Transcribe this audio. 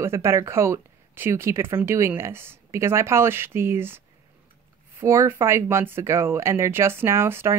With a better coat to keep it from doing this, because I polished these 4 or 5 months ago and they're just now starting.